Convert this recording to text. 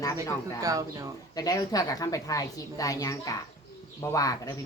นะพี่น้อง คือเก่าพี่น้อง จะได้เทื่อกับขั้นไปถ่ายคลิปได้ยังกะบ่ว่ากันได้อพี่